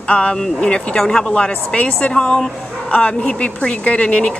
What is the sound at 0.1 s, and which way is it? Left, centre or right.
A woman's voice, left.